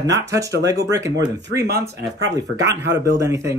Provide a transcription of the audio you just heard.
I've not touched a Lego brick in more than 3 months, and I've probably forgotten how to build anything.